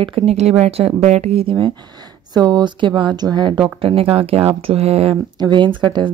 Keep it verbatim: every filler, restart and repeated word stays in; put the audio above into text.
करने के लिए बैठ बैठ गई थी मैं। सो, उसके बाद जो है डॉक्टर ने कहा कि आप जो है वेन्स का टेस्ट।